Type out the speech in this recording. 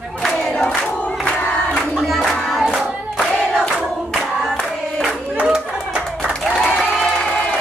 Que lo cumpla Milagro, que lo cumpla feliz.